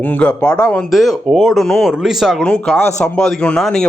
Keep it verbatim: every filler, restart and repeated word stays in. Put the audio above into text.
உங்கள் படம் வந்து ஓடணும், ரிலீஸ் ஆகணும், காசு சம்பாதிக்கணும்னா நீங்கள்.